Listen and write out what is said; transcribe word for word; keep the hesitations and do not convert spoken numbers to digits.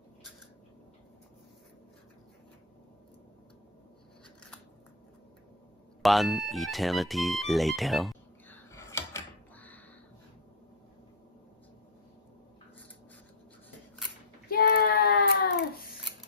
One eternity later. Yes!